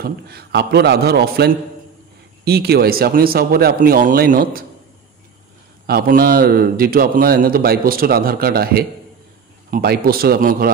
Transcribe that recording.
Upload Aadhaar offline eKYC। আপুনি চাব পাৰে, আপুনি অনলাইনত আপোনাৰ যিটো আপোনাৰ এনেতো বাই পোষ্টত আধাৰ কাৰ্ড আহে, বাই পোষ্টত আপোনাৰ ঘৰত।